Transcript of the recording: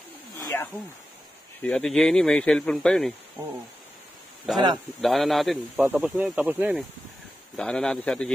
Yahoo! Si Ate Jenny, may cellphone pa yun eh. Oo. Daanan natin. Tapos na yun eh. Daanan natin si Ate Jenny.